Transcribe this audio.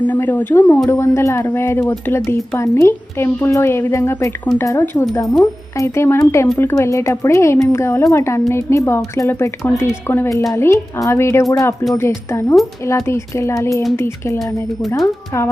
పౌర్ణమి రోజు 365 ఒత్తుల దీపాన్ని టెంపుల్లో ఏ విధంగా పెట్టుకుంటారో చూద్దాము. అయితే మనం టెంపుల్కి వెళ్ళేటప్పుడు ఏమేమి కావాలో వాటన్నిటిని బాక్స్లలో పెట్టుకొని తీసుకొని వెళ్ళాలి. ఆ వీడియో కూడా అప్లోడ్ చేస్తాను, ఎలా తీసుకెళ్ళాలి, ఏం తీసుకెళ్ళాలి అనేది కూడా.